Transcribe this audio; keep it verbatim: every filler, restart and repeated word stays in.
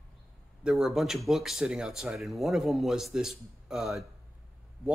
There were a bunch of books sitting outside, and one of them was this uh,